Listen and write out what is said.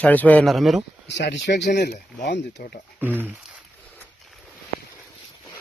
Satisfy అయినారా మీరు? Satisfaction బాగుంది తోట.